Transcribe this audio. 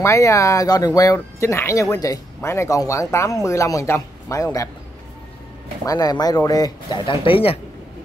Máy Golden Well chính hãng nha quý anh chị. Máy này còn khoảng 85%, máy còn đẹp. Máy này máy Rode chạy trang trí nha.